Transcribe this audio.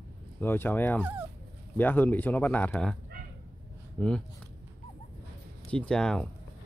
Rồi chào em. Bé hơn bị chúng nó bắt nạt hả? Ừ. Xin chào.